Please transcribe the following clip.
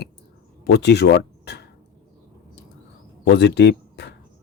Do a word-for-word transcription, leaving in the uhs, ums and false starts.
পঁচিশ watt positive.